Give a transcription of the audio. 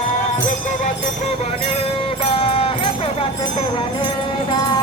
Tukoba Tukoba Niloba. Tukoba Tukoba Niloba.